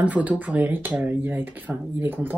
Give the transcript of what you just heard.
Une photo pour Eric, il est content.